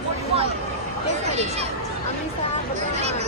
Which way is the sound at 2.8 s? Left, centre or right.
Centre.